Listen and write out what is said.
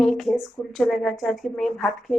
মেয়ে খেয়ে স্কুল চলে গেছে। আজকে মেয়ে ভাত খেয়ে।